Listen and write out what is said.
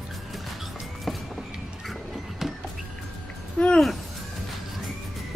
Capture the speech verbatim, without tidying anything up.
うん。